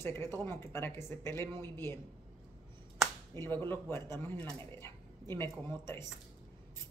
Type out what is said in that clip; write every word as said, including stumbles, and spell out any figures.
Secreto como que para que se pele muy bien. Y luego los guardamos en la nevera. Y me como tres.